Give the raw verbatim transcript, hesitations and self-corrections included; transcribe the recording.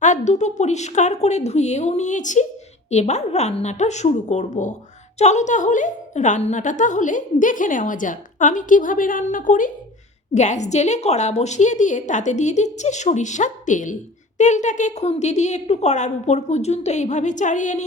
আর দুটো পরিষ্কার করে ধুয়েও নিয়েছি। এবার রান্নাটা শুরু করব। চলো তাহলে রান্নাটা তাহলে দেখে নেওয়া যাক আমি কিভাবে রান্না করি। গ্যাস জেলে কড়া বসিয়ে দিয়ে তাতে দিয়ে দিচ্ছি সরিষার তেল। তেলটাকে খুন্তি দিয়ে একটু কড়ার উপর পর্যন্ত এইভাবে চাড়িয়ে নিয়ে।